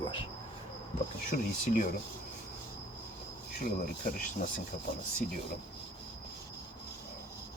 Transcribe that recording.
Var. Bakın şurayı siliyorum. Şuraları karıştırmasın kafanı siliyorum.